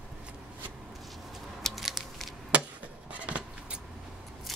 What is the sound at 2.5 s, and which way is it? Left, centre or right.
Chop, right.